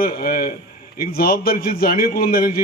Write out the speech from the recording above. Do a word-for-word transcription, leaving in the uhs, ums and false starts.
एक जबाबदारीची जाणीव करून देण्याची.